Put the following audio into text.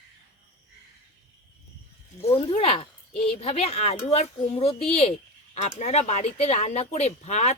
বন্ধুরা, এইভাবে আলু আর কুমড়ো দিয়ে আপনারা বাড়িতে রান্না করে ভাত।